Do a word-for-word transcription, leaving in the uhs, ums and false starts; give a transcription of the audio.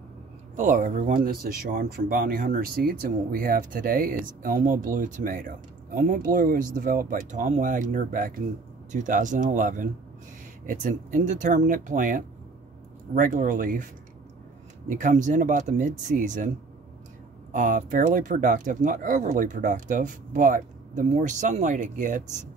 Hello everyone, this is Sean from Bounty Hunter Seeds, and what we have today is Elma Blue Tomato. Elma Blue is developed by Tom Wagner back in two thousand eleven. It's an indeterminate plant, regular leaf. It comes in about the mid-season, uh, fairly productive, not overly productive, but the more sunlight it gets,